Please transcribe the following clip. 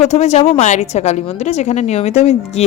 প্রথমে যাব মায়ের ইচ্ছা কালী মন্দিরে, যেখানে নিয়মিত আমি গিয়ে